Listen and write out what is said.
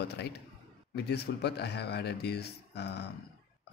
Path, right? With this full path I have added this.